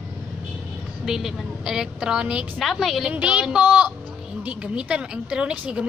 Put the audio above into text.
Dili man. Electronics. Dapat may electronics. Hindi po. Hindi gamitan electronics.